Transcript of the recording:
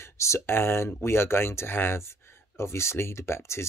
So, and we are going to have, obviously, the baptism.